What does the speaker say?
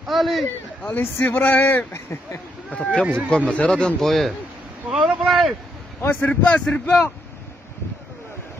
Allez. Allez, سي إبراهيم. تطيم زكوان ما سيرا دين طويه. إبراهيم. سربا سربا.